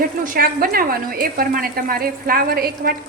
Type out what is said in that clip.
જેટલું શાક બનાવવાનું એ પ્રમાણે તમારે ફ્લાવર એક વાટકી.